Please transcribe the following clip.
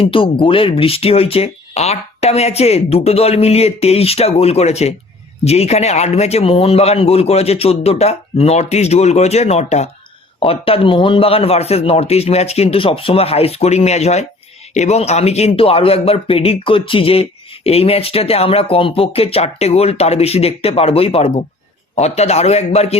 কিন্তু গোলের বৃষ্টি হয়েছে। 8টা ম্যাচে দুটো দল মিলিয়ে 23টা গোল করেছে, যেইখানে 8 ম্যাচে মোহনবাগান গোল করেছে 14টা, নর্থ ইস্ট গোল করেছে 9টা। অর্থাৎ Mohun Bagan versus north east match কিন্তু সবসময় high scoring match হয়। এবং আমি কিন্তু আরও একবার প্রেডিক্ট করছি যে এই ম্যাচটাতে আমরা কমপক্ষে 4টে গোল তার বেশি দেখতে পারবোই পারবো। অর্থাৎ আরও একবার।